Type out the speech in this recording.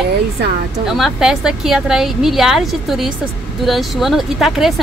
É, exato. É uma festa que atrai milhares de turistas durante o ano e está crescendo.